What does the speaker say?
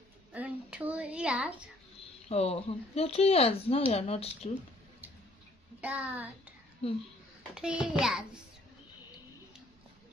In 2 years. Oh, you're 2 years. Now you're not 2. Dad. 2 years.